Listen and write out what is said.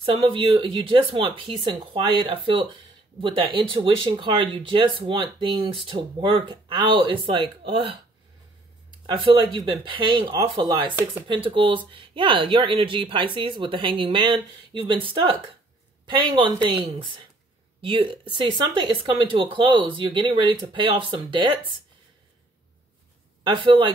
Some of you, you just want peace and quiet. I feel with that intuition card, you just want things to work out. It's like, ugh. I feel like you've been paying off a lot. Six of Pentacles. Yeah, your energy, Pisces, with the Hanging Man. You've been stuck paying on things. You see, something is coming to a close. You're getting ready to pay off some debts. I feel like